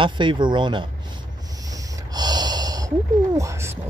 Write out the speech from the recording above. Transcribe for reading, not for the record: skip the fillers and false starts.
Cafe Verona. Ooh, smells